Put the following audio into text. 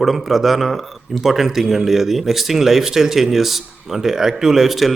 ప్రధాన important thing అండి అది. Next thing life style changes, అంటే active life style.